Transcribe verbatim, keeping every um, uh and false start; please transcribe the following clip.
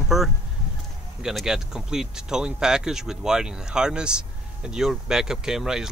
I'm gonna get complete towing package with wiring and harness, and your backup camera is